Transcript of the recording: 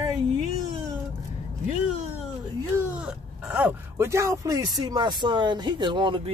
Yeah. Oh, would y'all please see my son? He just want to be.